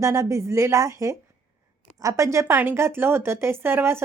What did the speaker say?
भिजलेला आहे. आपण जे पाणी घातलं होतं ते सर्व असं.